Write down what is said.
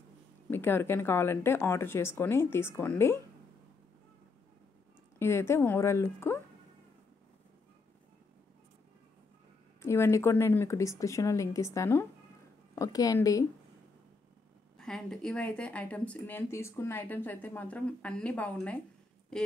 మీకు ఎవరికైనా కావాలంటే ఆర్డర్ చేసుకొని తీసుకోండి. ఇదైతే ఓవరాల్ లుక్. ఇవన్నీ కూడా నేను మీకు డిస్క్రిప్షన్లో లింక్ ఇస్తాను. ఓకే అండి. అండ్ ఇవైతే ఐటమ్స్, నేను తీసుకున్న ఐటమ్స్ అయితే మాత్రం అన్నీ బాగున్నాయి.